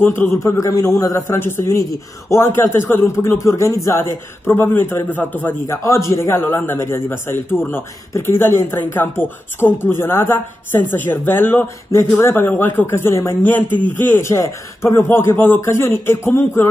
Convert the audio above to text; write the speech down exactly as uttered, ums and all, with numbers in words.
Contro sul proprio cammino una tra Francia e Stati Uniti o anche altre squadre un pochino più organizzate, probabilmente avrebbe fatto fatica. Oggi, regà, l'Olanda merita di passare il turno, perché l'Italia entra in campo sconclusionata, senza cervello. Nel primo tempo abbiamo qualche occasione, ma niente di che, cioè proprio poche poche occasioni, e comunque